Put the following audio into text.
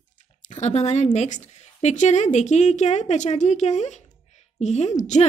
अब हमारा next picture है, देखिए ये क्या है, पहचानिए क्या है, यह है।